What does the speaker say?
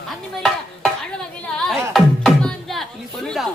அந்த மாதிரி அழ வகையில அந்த நீ சொல்லுடா.